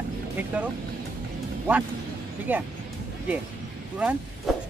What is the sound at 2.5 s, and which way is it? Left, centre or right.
Speech, centre.